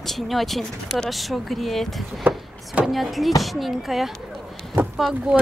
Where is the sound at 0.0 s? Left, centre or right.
Centre.